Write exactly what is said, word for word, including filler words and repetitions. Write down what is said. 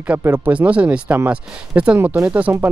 Pero pues no se necesita más. Estas motonetas son para